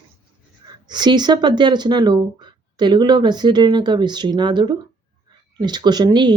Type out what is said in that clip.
సీస పద్య రచనలో తెలుగులో ప్రసిద్ధుడైన కవి శ్రీనాథుడు. నెక్స్ట్ క్వశ్చన్ని.